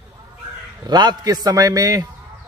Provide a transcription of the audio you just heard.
रात के समय में।